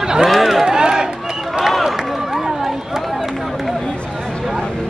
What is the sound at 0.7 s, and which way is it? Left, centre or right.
Run, right.